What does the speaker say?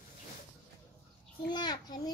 ที่หน้าไผ